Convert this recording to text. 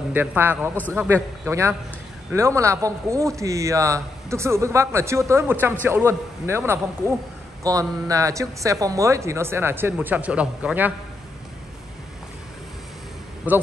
Đèn pha của nó có sự khác biệt các bác nhá. Nếu mà là form cũ thì thực sự với các bác là chưa tới 100 triệu luôn nếu mà là form cũ. Còn chiếc xe form mới thì nó sẽ là trên 100 triệu đồng các bác nhá. Một dòng.